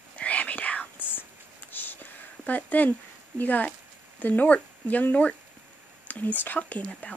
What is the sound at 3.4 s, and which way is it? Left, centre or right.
Speech, left.